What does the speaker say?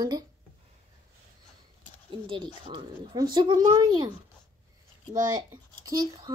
And Diddy Kong from Super Mario. But King Kong.